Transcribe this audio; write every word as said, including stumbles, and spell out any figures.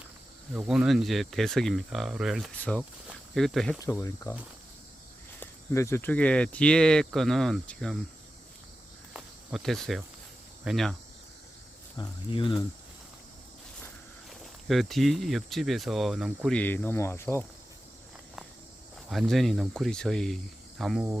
요거는 이제 대석입니다. 로얄 대석. 이것도 했죠, 그러니까. 근데 저쪽에 뒤에 거는 지금 못했어요. 왜냐? 아, 이유는 그 뒤 옆집에서 넝쿨이 넘어와서 완전히 넝쿨이 저희 나무.